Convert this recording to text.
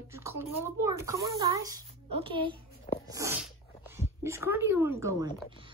Just calling all aboard. Come on, guys. Okay. Which car do you want to go in?